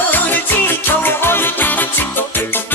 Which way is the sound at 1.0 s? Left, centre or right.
Left.